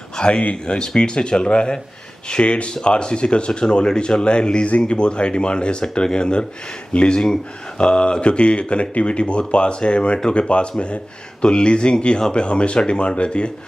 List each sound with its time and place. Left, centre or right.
0.2 s speech: left
11.4 s speech: left